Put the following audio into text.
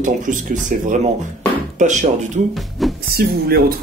D'autant plus que c'est vraiment pas cher du tout. Si vous voulez retrouver